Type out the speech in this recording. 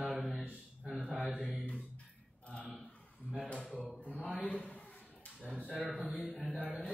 Antagonists, phenothiazines, metoclopramide, then serotonin antagonist.